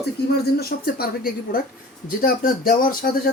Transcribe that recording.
কিমার জন্য সবচেয়ে পারফেক্ট একটি প্রোডাক্ট, যেটা আপনার দেওয়ার সাথে সাথে।